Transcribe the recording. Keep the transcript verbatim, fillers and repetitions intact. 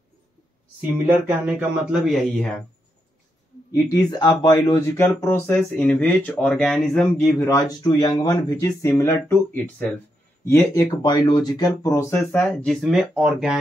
Similar कहने का मतलब यही है। It is a biological process in which organism give rise to young one which is similar to itself. ये एक बायोलॉजिकल प्रोसेस है जिसमें ऑर्गेनिज्म।